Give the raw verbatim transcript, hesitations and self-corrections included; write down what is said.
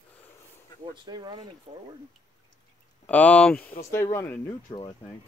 Will it stay running and forward? Um, It'll stay running in neutral, I think.